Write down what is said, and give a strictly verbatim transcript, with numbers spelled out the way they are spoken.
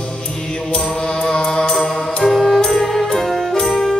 ชีวา